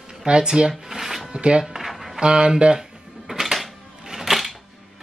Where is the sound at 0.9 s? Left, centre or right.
Centre.